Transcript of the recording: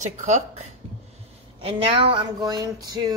To cook. And now I'm going to